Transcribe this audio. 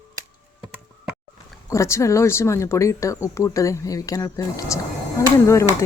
കുറച്ച് വെള്ളം ഒഴിച്ച് മഞ്ഞൾപ്പൊടി ഇട്ട് ഉപ്പ് ഇട്ടത് വേവിക്കാൻ എളുപ്പം വെക്കിച്ചു. അത് വെന്ത് വരുമ്പോഴത്തേക്കും.